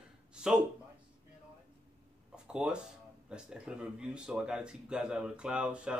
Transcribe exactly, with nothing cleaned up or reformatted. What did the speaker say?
So, of course, that's the end of the review. So I gotta take you guys out of the cloud. Shout